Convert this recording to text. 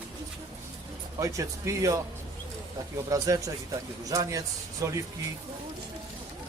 Ojciec Pio, taki obrazeczek i taki różaniec z oliwki.